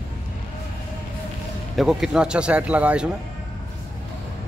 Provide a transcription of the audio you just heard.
देखो कितना अच्छा सेट लगा है इसमें।